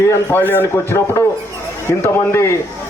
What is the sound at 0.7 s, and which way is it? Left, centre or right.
A man's voice, left.